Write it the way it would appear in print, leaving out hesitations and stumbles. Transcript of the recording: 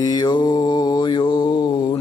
धियो यो।